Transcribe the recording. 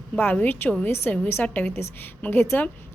22, 24, 26, 28, 30. मग ह्याचं.